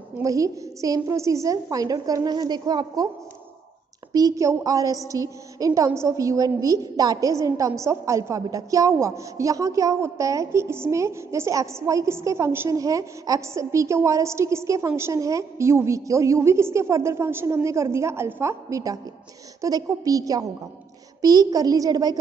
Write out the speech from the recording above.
वही same procedure find out करना है। देखो आपको P Q R S T in terms of U and V, that is in terms of alpha beta। क्या हुआ यहाँ, क्या होता है कि इसमें जैसे एक्स वाई किसके फंक्शन है, X P Q R S T किसके फंक्शन है, you we के, और you we किसके फर्दर फंक्शन हमने कर दिया अल्फा बीटा के। तो देखो पी क्या होगा, P curly Z by।